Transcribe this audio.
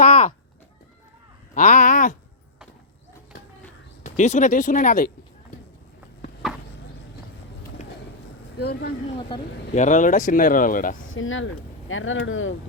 తీసుకునే అది. ఎవరు ఫంక్షన్ పోతారు? ఎర్రలుడా, చిన్న ఎర్రలుడా? చిన్నల్లుడు, ఎర్రలుడు.